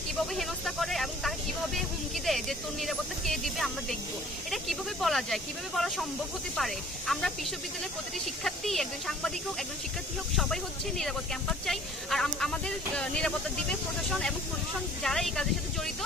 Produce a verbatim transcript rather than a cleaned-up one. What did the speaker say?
কিভাবে হেনস্থা করে এবং তাকে কিভাবে হুমকি দেয় যে তোর নিরাপত্তা কে দিবে আমরা দেখব। এটা কিভাবে বলা যায়, কিভাবে বলা সম্ভব হতে পারে? আমরা বিশ্ববিদ্যালয়ের প্রতিটি শিক্ষার্থী, একজন সাংবাদিক হোক, একজন শিক্ষার্থী হোক, সবাই হচ্ছে নিরাপদ ক্যাম্পাস চাই। আর আমাদের নিরাপত্তা দিবে প্রশাসন এবং প্রশাসন যারা এই কাজের সাথে জড়িত।